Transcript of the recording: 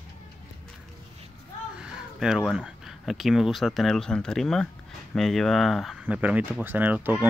Pero bueno, aquí me gusta tenerlos en tarima. Me permite pues tenerlo todo.